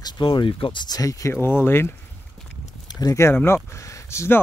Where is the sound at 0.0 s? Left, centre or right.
Left.